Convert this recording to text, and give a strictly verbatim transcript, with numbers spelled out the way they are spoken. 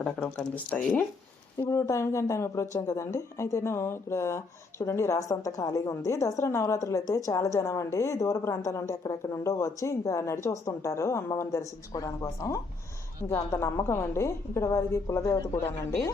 అక్కడక్కడ కనిపిస్తాయి. ఇప్పుడు టైం కానీ టైం ఎప్పుడు వచ్చాం కదండి. అయితేను ఇక్కడ చూడండి, రాస్తా అంతా ఖాళీగా ఉంది. దసరా నవరాత్రులు అయితే చాలా జనం అండి. దూర ప్రాంతాల నుండి ఎక్కడెక్కడ నుండో వచ్చి ఇంకా నడిచి వస్తుంటారు అమ్మవారిని దర్శించుకోవడానికి కోసం. ఇంకా అంత నమ్మకం అండి. ఇక్కడ వారికి కులదేవత కూడానండి.